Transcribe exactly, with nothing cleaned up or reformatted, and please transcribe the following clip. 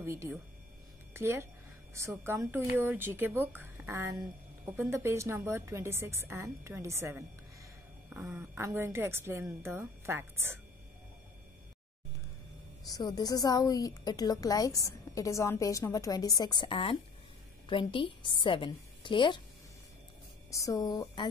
Video. Clear? So come to your G K book and open the page number twenty-six and twenty-seven. Uh, I'm going to explain the facts. So this is how it look like. It is on page number twenty-six and twenty-seven. Clear? So as